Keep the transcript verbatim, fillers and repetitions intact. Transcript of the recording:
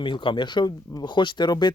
Гілками. Якщо ви хочете робити.